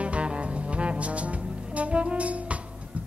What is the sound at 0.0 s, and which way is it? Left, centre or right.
Music, right.